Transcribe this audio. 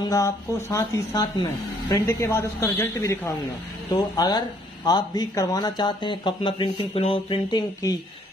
आपको, साथ ही साथ मैं प्रिंट के बाद उसका रिजल्ट भी दिखाऊंगा। तो अगर आप भी करवाना चाहते हैं कप में printing, pullover printing की।